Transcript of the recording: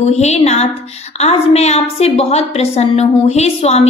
हे नाथ, आज मैं आपसे बहुत प्रसन्न हूँ। हे स्वामी।